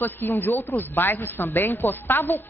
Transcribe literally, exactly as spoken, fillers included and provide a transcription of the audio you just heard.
Que iam de outros bairros também, encostavam o